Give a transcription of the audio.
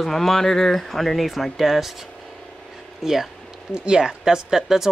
My monitor underneath my desk. Yeah, that's